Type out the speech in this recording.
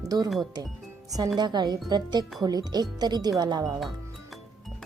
दूर होते. संध्याकाळी प्रत्येक खोलीत एक तरी दिवा लावावा.